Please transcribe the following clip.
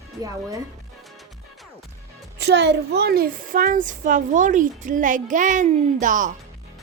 Biały. Czerwony fans faworyt legenda.